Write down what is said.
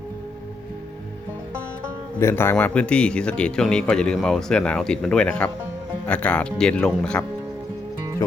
เดินทางมาพื้นที่ศรีสะเกษช่วงนี้ก็อย่าลืมเอาเสื้อหนาวติดมาด้วยนะครับ อากาศเย็นลงนะครับ